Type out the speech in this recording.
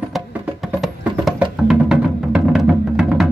(no speech)